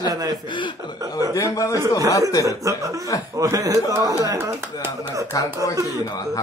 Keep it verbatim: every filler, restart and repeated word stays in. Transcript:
らないですよ。あの、現場の人を待ってるって。おめでとうございます。なんか缶コーヒーの。